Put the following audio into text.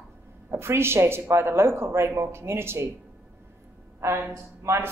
Appreciated by the local Raigmore community. And my